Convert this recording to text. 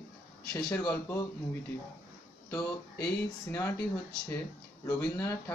শেষের গল্প মুভিটি। তো এই সিনেমাটি হচ্ছে রবীন্দ্রনাথ।